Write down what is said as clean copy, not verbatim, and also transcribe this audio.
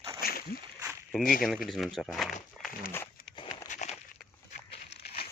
లుంగీ కిందకి ఇడిచి నుంచోరా.